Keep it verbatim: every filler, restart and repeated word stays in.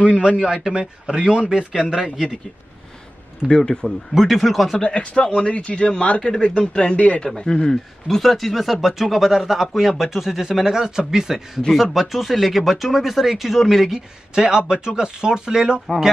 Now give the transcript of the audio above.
To in one item है, rayon base के अंदर है। ये देखिए beautiful beautiful concept है, एक्स्ट्रा ऑर्डिनरी चीज है, मार्केट में एकदम ट्रेंडी आइटम है। दूसरा चीज मैं सर बच्चों का बता रहा था आपको, यहाँ बच्चों से जैसे मैंने कहा छब्बीस है, तो सर बच्चों से लेके बच्चों में भी सर एक चीज और मिलेगी, चाहे आप बच्चों का शॉर्ट्स ले लो। हाँ।